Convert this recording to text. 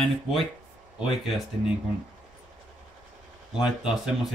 En nyt voi oikeasti niin kuin laittaa semmosia.